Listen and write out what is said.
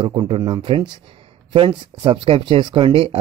కోరుకుంటున్నాం. Friends subscribe చేసుకోండి.